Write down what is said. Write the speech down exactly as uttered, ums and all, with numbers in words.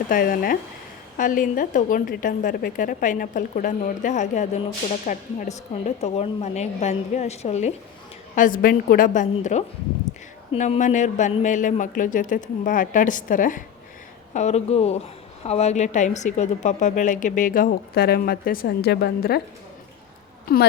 ಇದ್ದಾನೆ. ಅಲ್ಲಿಂದ ತೊಗೊಂಡು ರಿಟರ್ನ್ ಬರ್ಬೇಕಾದ್ರೆ ಪೈನಾಪಲ್ ಕೂಡ ನೋಡಿದೆ, ಹಾಗೆ ಅದನ್ನು ಕೂಡ ಕಟ್ ಮಾಡಿಸ್ಕೊಂಡು ತೊಗೊಂಡು ಮನೆಗೆ ಬಂದ್ವಿ. ಅಷ್ಟರಲ್ಲಿ ಹಸ್ಬೆಂಡ್ ಕೂಡ ಬಂದರು. ನಮ್ಮ ಮನೆಯವ್ರು ಬಂದಮೇಲೆ ಮಕ್ಳ ಜೊತೆ ತುಂಬ ಆಟಾಡಿಸ್ತಾರೆ. ಅವ್ರಿಗೂ ಆವಾಗಲೇ ಟೈಮ್ ಸಿಗೋದು, ಪಾಪ ಬೆಳಗ್ಗೆ ಬೇಗ ಹೋಗ್ತಾರೆ, ಮತ್ತು ಸಂಜೆ ಬಂದರೆ.